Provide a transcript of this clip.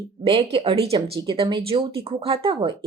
2 કે 2.5 ચમચી, કે તમે જેવું તીખું ખાતા હોય.